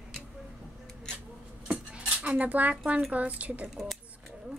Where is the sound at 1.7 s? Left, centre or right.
Right.